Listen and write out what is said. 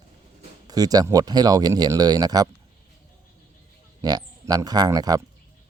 คือจะหดให้เราเห็นเลยนะครับ เนี่ยด้านข้างนะครับ